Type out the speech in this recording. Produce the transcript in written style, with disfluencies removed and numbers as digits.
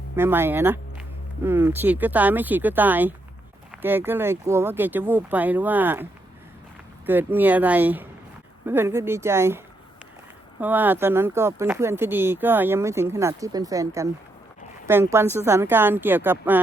ใหม่ๆอะนะฉีดก็ตายไม่ฉีดก็ตาย แกก็เลยกลัวว่าแกจะวูบไปหรือว่า เกิดมีอะไรแม่เพนก็ดีใจ เพราะว่าตอนนั้นก็เป็นเพื่อนที่ดีก็ยังไม่ถึงขนาดที่เป็นแฟนกัน แบ่งปันสถานการณ์เกี่ยวกับ